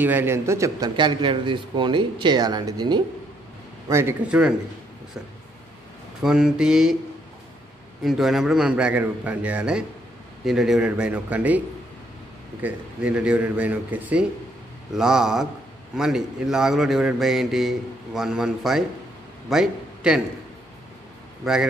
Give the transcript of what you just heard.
Value ఎంతో చెప్తాను. Calculator తీసుకొని చేయాలండి దీన్ని. రైట్, ఇక్కడ చూడండి ఒకసారి 20 ఇంటూ అయినప్పుడు మనం బ్రాకెట్ ఓపెన్ చేయాలి. దీంట్లో డివైడెడ్ బై నొక్కండి. ఓకే, దీంట్లో డివైడెడ్ బై నొక్కేసి లాగ్, మళ్ళీ ఈ లాగ్లో డివైడెడ్ బై ఏంటి 115 by 10 bracket.